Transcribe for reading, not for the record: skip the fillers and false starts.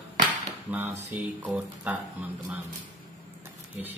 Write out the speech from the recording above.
Nasi kotak teman-teman.